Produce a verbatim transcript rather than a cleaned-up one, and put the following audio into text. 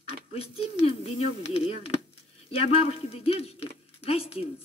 Отпусти меня на денек в деревню. Я бабушке да дедушке гостинцы.